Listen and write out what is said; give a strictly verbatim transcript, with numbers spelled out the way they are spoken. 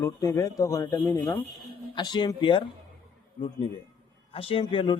Load নেবে, তখন এটা মিনিমাম আশি এম্পিয়ার লোড নেবে। আশি এম্পিয়ার লোড।